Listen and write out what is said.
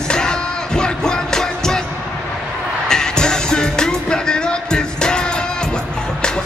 Stop. Work, work, work, work. Have to do, back it up this time.